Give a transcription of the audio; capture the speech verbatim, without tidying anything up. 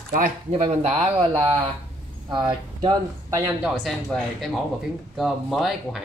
Rồi, như vậy mình đã gọi là uh, trên tay nhanh cho bạn xem về cái mẫu bàn phím cơ mới của hãng.